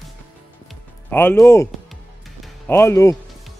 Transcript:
Hallo? Hallo?